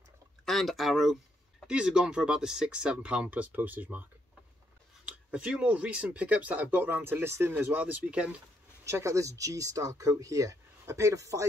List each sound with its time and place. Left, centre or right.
0.5 s speech: centre
1.7 s speech: centre
8.8 s speech: right